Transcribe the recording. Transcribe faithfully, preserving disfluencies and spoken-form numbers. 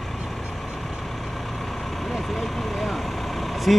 Mira, si hay tigre ya. Sí.